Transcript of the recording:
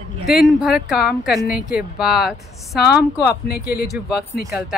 दिन भर काम करने के बाद शाम को अपने के लिए जो वक्त निकलता।